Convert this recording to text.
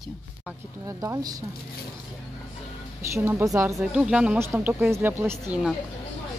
Так, иду я дальше. Еще на базар зайду, гляну, может, там только есть для пластинок.